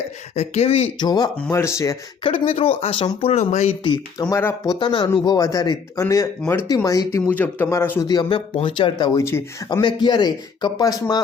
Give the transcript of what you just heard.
કેવી જોવા મળશે? ખેડૂત મિત્રો, આ સંપૂર્ણ માહિતી અમારા પોતાના અનુભવ આધારિત અને મળતી માહિતી મુજબ તમારા સુધી અમે પહોંચાડતા હોય છીએ. અમે ક્યારેય કપાસમાં